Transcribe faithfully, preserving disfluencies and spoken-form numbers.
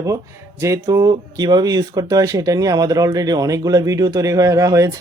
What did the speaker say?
যেহেতু কিভাবে ইউজ করতে হয় সেটা নিয়ে আমাদের অলরেডি অনেকগুলো ভিডিও তৈরি করা হয়েছে।